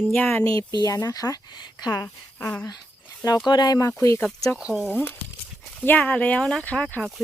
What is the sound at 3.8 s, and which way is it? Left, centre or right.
Speech, left.